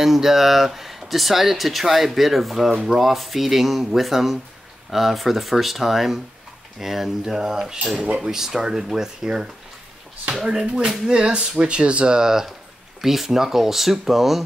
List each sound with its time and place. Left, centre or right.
0.0 s speech: centre; by 12.2 s right
12.2 s speech: centre